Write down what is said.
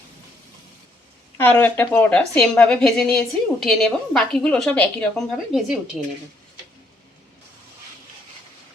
আরও একটা পরোটা সেমভাবে ভেজে নিয়েছি, উঠিয়ে নেব। বাকিগুলো সব একই রকমভাবে ভেজে উঠিয়ে নেব।